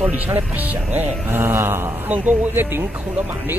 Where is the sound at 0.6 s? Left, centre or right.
Right.